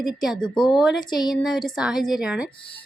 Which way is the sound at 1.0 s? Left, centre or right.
Centre.